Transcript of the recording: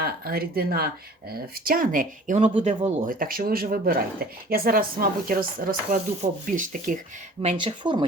Рідина втягне, і воно буде вологе, так що ви вже вибирайте. Я зараз, мабуть, розкладу по більш таких менших формочках.